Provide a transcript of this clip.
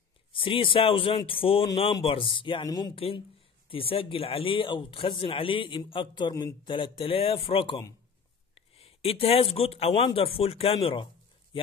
3000 phone numbers، يعني ممكن تسجل عليه أو تخزن عليه أكتر من 3000 رقم. It has got a wonderful camera.